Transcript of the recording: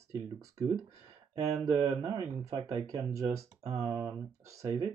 Still looks good. And now, in fact, I can just save it.